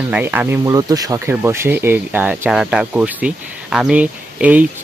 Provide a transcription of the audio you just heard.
নাই, আমি মূলত শখের বসে এই চারাটা করছি। আমি এই